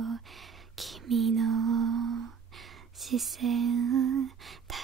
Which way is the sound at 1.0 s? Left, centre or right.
Right.